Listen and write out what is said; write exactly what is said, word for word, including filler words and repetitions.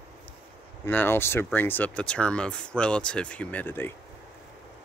And that also brings up the term of relative humidity.